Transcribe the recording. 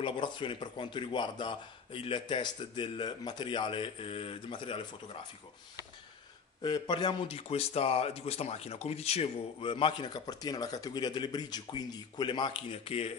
Collaborazione per quanto riguarda il test del materiale fotografico. Parliamo di questa macchina. Come dicevo, macchina che appartiene alla categoria delle bridge, quindi quelle macchine che